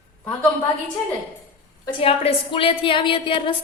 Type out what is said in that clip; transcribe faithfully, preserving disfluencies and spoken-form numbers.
ભાગમ ભાગી છે ને, પછી આપણે સ્કૂલેથી આવીએ ત્યારે.